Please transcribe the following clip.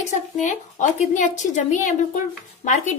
देख सकते हैं और कितनी अच्छी जमी है, बिल्कुल मार्केट।